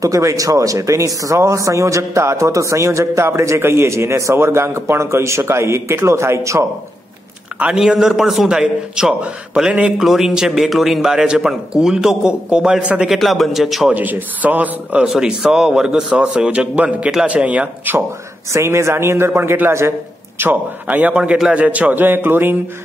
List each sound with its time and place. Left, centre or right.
0.0 s speech: right
7.7 s a man's voice: centre
13.1 s speech: centre
13.9 s a man's voice: right
15.0 s a man's voice: centre
18.5 s a man's voice: right
20.3 s a man's voice: right
21.2 s a man's voice: centre; by 22.6 s right